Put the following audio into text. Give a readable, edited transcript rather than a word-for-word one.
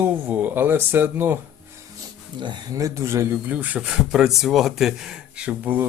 Ново, але все одно не дуже люблю, щоб працювати, щоб було.